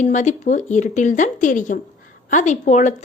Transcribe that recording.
மதிப்பு இருட்டில்தான் தெரியும். அதை போல.